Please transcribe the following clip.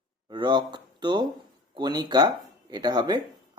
রক্ত কণিকা, এটা হবে।